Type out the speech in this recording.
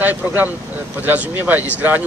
Taj program podrazumijeva izgradnju.